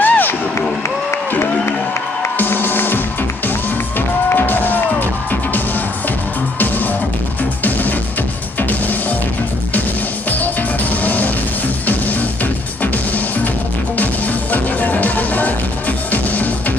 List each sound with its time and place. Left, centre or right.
0.0 s crowd: left
2.3 s music: left
4.3 s music: left
6.6 s music: left
10.4 s music: left